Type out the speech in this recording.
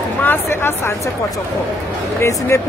Kumasi Asante Kɔtɔkɔ. Nti ne.